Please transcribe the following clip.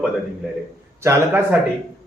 पद्धतीने दिलेले. चालकासाठी.